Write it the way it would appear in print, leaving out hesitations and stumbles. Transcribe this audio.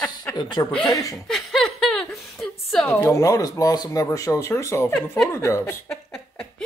Interpretation. So if you'll notice, Blossom never shows herself in the photographs.